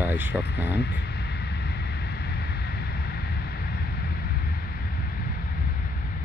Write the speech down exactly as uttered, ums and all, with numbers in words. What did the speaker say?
Rá is raknánk.